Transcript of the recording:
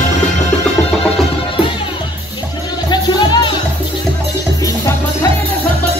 ¡Qué chulada, qué chulada! Y zapateo.